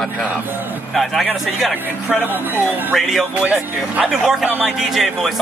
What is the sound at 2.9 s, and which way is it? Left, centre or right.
Speech, centre.